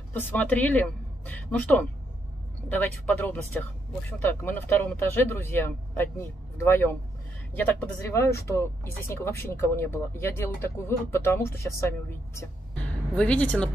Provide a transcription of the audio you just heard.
Посмотрели. Ну что, давайте в подробностях. В общем так, мы на втором этаже, друзья, одни, вдвоем. Я так подозреваю, что и здесь вообще никого не было. Я делаю такой вывод, потому что сейчас сами увидите. Вы видите, на